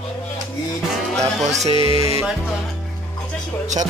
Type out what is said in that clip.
Tapos si Shout.